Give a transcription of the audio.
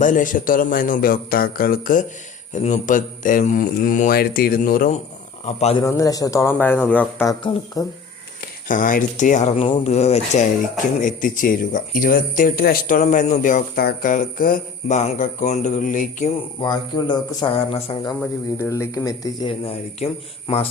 9 ലക്ഷത്തോളം വരുന്ന ഉപയോക്താക്കൾക്ക് 3200-ഉം 11 ലക്ഷത്തോളം വരുന്ന ഉപയോക്താക്കൾക്ക് 1600 രൂപ വെച്ചായിരിക്കും എത്തിച്ചേരുക. 28 ലക്ഷത്തോളം വരുന്ന ഉപയോക്താക്കൾക്ക് ബാങ്ക് അക്കൗണ്ടുകളിലേക്കും ബാക്കിയുള്ളവർക്ക് സഹകരണ സംഘം വഴി വീടുകളിലേക്കും എത്തിച്ചേരുന്നതായിരിക്കും.